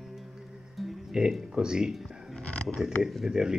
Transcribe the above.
E così potete vederli.